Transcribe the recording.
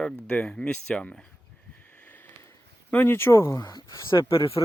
Як де, місцями. Ну нічого, все перефрезеровано.